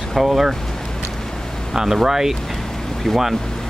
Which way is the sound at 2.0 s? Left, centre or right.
Centre.